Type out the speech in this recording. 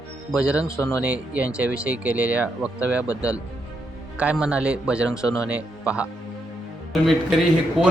बजरंग सोनवणे यांच्याविषयी केलेल्या वक्तव्याबद्दल काय म्हणाले बजरंग सोनवणे, पहा. मेटकरी हे कोण?